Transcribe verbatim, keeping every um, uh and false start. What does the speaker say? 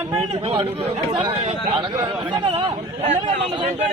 నువ్వు అడుగు, అడగరా. అంతే కదా? ఎమ్మెల్యే గారు మమ్మల్ని చంపేయండి.